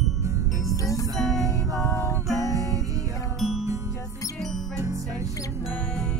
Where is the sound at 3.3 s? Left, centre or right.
Centre.